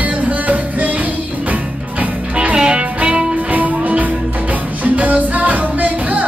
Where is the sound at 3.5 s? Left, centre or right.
Right.